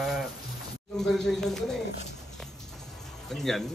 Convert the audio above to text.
Conversation ko na eh. Kanyan.